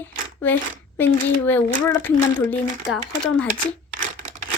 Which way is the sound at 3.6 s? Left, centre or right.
Right.